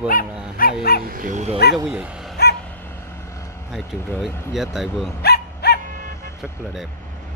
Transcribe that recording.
Vườn là 2,5 triệu đó quý vị, 2,5 triệu giá tại vườn, rất là đẹp.